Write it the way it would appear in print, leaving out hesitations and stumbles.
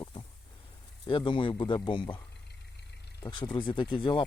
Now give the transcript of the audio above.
Там. Я думаю, буде бомба. Так що, друзі, такі діла.